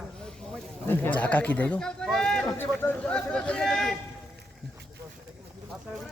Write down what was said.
জাকা কি দেখো।